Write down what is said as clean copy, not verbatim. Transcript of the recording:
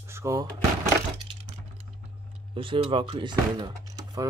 Score. So Valkyrie is the winner. Final.